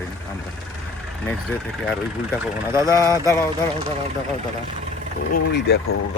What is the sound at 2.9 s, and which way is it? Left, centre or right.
Speech, centre.